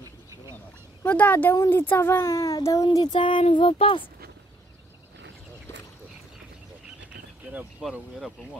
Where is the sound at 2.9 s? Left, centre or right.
Left.